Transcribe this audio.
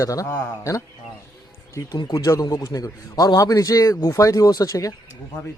था ना? हाँ। है ना? हाँ। कि तुम कूद जाओ, तुमको कुछ नहीं करो। और वहाँ पे नीचे गुफाएं थी, वो सच है क्या? गुफा भी।